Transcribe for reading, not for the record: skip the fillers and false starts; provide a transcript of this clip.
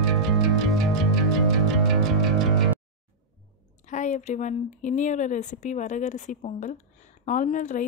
Hi everyone, இன்னையோட recipe வரகரிசி Pongal. Normal rice.